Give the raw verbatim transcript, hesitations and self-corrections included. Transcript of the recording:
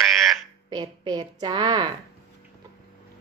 แปด แปดแปดจ้า